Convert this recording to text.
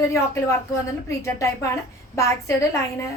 യോക്കിൽ work വന്നിട്ട് pleated type ആണ്. Back side line.